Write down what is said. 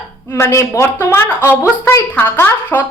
মানে বর্তমান অবস্থায় থাকা।